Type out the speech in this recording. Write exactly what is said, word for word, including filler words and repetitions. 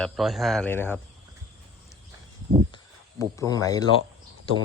แบบร้อยห้าเลยนะครับ บุบตรงไหนเลาะตรง